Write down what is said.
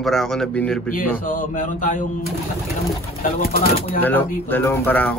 Barako na binirbuild mo. Yes, so meron tayong dalawang barako yata dito. Dalawang barako.